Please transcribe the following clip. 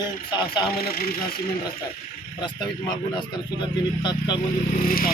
6 महिन्यापूर्वीचा हा सिमेंट रस्ता आहे. प्रस्तावित मागून असताना सुद्धा त्यांनी तात्काळ मंजूर करून हे काम.